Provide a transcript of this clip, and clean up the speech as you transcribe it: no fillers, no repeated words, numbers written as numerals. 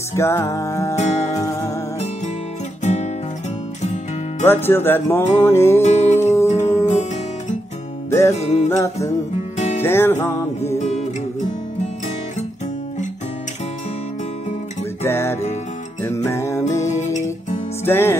Sky. But till that morning, there's nothing can harm you. With Daddy and Mammy standing.